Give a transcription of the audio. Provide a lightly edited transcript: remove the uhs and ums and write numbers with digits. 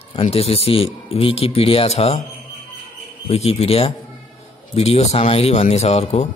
अनि त्यसपछि विकिपिडिया छ, विकिपिडिया भिडियो सामग्री भन्ने छ अर्को।